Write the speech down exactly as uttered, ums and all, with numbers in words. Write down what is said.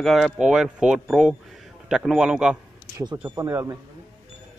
का है power four pro techno वालों का छः सौ छप्पन रियाल में।